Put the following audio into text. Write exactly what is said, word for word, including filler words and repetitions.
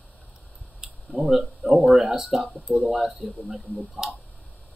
Don't, don't worry, I stopped before the last hit. We'll make them go pop.